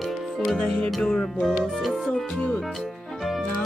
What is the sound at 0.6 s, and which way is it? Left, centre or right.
Music, centre.